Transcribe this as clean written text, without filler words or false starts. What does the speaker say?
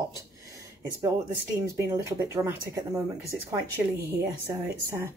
Hot. The steam's been a little bit dramatic at the moment because it's quite chilly here, so it's